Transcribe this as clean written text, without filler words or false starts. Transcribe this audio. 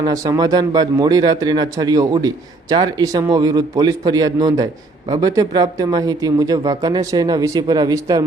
સમાધાન બાદ મોડી રાત્રિના છરીઓ ઉડી, ચાર ઈસમો વિરુદ્ધ પોલીસ ફરિયાદ નોંધાઈ. બાબતે પ્રાપ્ત માહિતી મુજબ, વાંકાનેર શહેરના વીસીપરા વિસ્તારમાં.